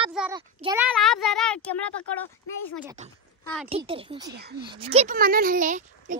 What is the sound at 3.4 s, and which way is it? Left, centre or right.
Speech, centre.